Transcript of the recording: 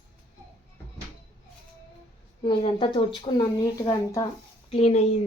ఇదంతా తుడుచుకున్నాం నీట్గా, అంతా క్లీన్ అయ్యింది.